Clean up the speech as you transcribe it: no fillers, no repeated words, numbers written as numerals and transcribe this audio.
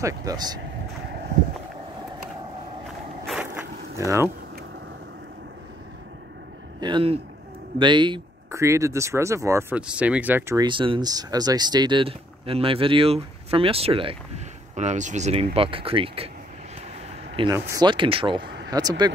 Like this. You know? And they created this reservoir for the same exact reasons as I stated in my video from yesterday when I was visiting Buck Creek. You know, flood control. That's a big